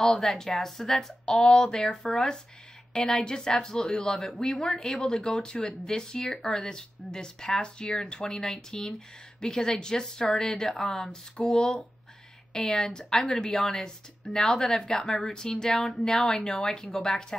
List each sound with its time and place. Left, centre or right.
0.0 s a woman's voice: centre
1.2 s a woman's voice: left
15.8 s speech: centre
16.5 s a woman's voice: centre